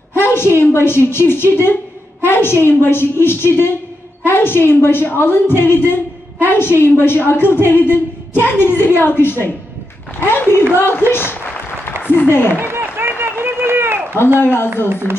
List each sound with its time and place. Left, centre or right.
0.2 s a sound: left
0.6 s a woman's voice: left
12.5 s run: right
14.4 s a woman's voice: left